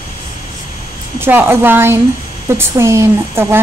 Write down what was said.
Draw a line between the